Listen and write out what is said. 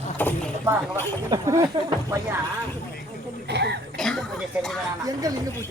வா, அங்க வா. பையன் லிங்க பூஜை செஞ்சுக்கிறானா? எங்க லிங்க பூஜை?